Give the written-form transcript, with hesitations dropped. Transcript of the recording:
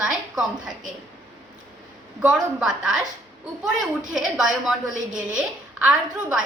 কম থাকে। গরম বাতাস উপরে উঠে বায়ুমণ্ডলে গেলে আর্দ্র।